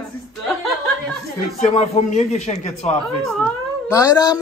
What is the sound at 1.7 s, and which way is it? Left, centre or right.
A man's voice, centre.